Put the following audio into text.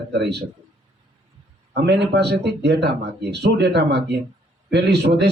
કરાવી શકે. અમે એની પાસેથી ડેટા માગીએ. શું ડેટા માગીએ? પેલી સ્વદેશ.